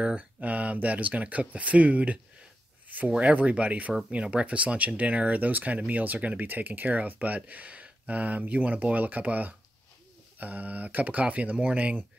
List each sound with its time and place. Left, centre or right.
0.0 s speech: right